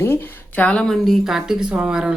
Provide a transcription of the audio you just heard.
చాలామంది కార్తీక సోమవారం.